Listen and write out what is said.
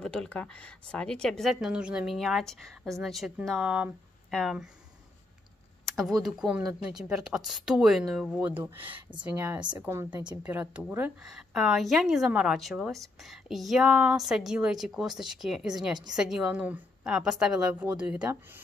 Вы только садите. Обязательно нужно менять, значит, на воду комнатную температуру, отстоянную воду, извиняюсь, комнатной температуры. Я не заморачивалась. Я садила эти косточки, извиняюсь, не садила, ну, поставила в воду их, да.